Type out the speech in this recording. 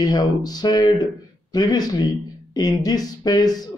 We have said previously, in this space.